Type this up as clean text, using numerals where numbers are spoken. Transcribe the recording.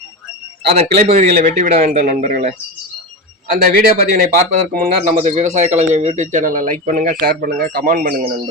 அதன் கிளைப்பகுதிகளை வெட்டிவிட வேண்டும் நண்பர்களே. அந்த வீடியோ பதிவினை பார்ப்பதற்கு முன்னர் நமது விவசாய கலைஞர் யூடியூப் சேனலை லைக் பண்ணுங்க, ஷேர் பண்ணுங்க, கமெண்ட் பண்ணுங்க நண்பர்களே.